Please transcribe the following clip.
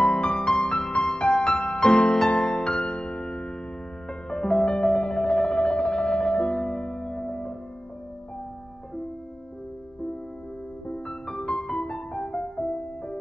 (no speech)